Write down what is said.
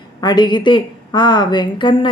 అడిగితే ఆ వెంకన్న.